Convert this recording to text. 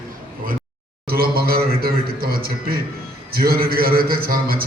తులం బంగారం వెంట పెట్టిస్తామని చెప్పి జీవన్ రెడ్డి గారు అయితే చాలా మంచి.